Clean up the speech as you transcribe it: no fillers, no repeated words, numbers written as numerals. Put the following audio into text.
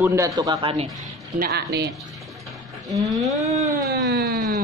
Bunda tuh kakak nih. Nah nih.